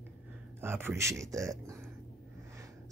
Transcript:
I appreciate that.